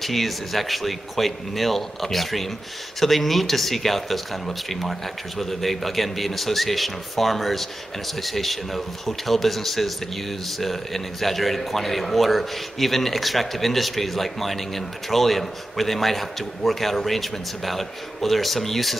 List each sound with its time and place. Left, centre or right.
0.0 s speech: centre